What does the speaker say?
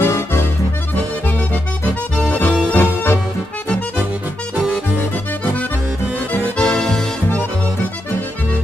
(no speech)